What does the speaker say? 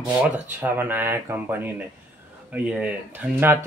बहुत अच्छा बनाया है कंपनी ने। ये ठंडा।